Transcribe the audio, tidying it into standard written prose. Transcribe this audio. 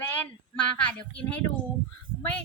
ล่นมาค่ะ เดี๋ยวกินให้ดู ไม่